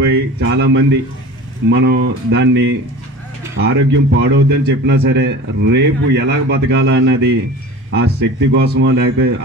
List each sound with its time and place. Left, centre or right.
0.0 s a man's voice: right